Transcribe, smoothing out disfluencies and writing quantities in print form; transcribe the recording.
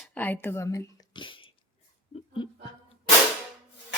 ಆಯ್ತು ತಗೋ ಆಮೇಲೆ.